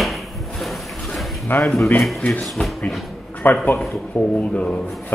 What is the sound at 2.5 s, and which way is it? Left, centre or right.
Speech, centre.